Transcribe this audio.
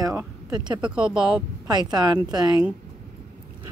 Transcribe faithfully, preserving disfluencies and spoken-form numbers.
The typical ball python thing.